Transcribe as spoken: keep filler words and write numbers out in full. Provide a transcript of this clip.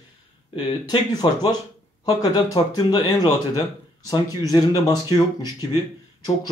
E, tek bir fark var. Hakikaten taktığımda en rahat eden, sanki üzerimde maske yokmuş gibi çok